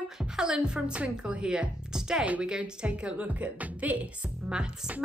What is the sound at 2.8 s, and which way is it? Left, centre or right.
A woman's voice, right.